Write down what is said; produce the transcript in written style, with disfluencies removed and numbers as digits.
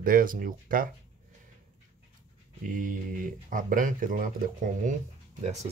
10.000K. E a branca, lâmpada comum, dessas.